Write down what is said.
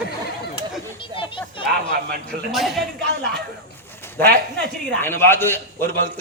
யாரா மென்டல்? மட்டும் கேக்குது காதுல. டேய், என்ன சிரிக்கிறா? என்னை பார்த்து ஒரு பக்து.